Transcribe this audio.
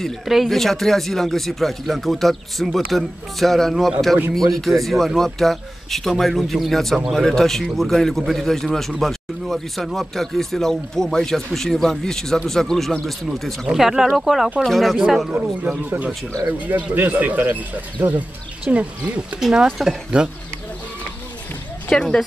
Trei zile. Deci a treia zi l-am găsit practic. L-am căutat sâmbătă, seara, noaptea, duminică, ziua, noaptea și tot mai luni dimineața am alertat și organele competente aici din orașul Balș. Meu a visat noaptea că este la un pom aici, a spus cineva în vis și s-a dus acolo și l-am găsit în olteț acolo. Chiar la locul ăla, acolo unde a visat? La locul acela. Dânsul e care a visat. Da, da. Cine? Eu. Dumneavoastră? Da. Ce rudă?